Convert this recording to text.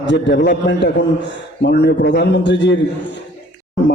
যে ডেভেলপমেন্ট এখন মাননীয় প্রধানমন্ত্রীজির।